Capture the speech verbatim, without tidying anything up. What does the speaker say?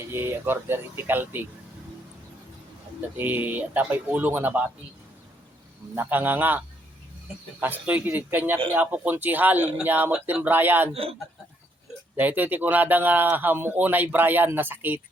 Order iti kalding. At dati at dapay ulo nga nabati. Nakanganga. Kastoy kit kanyak ni Apo Konsihal niya mo Tim Brian. Dahito iti kunada nga hamuunay Brian nasakit.